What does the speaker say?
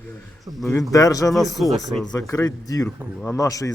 Ну він держить насоса, закрить дірку. А нащо її?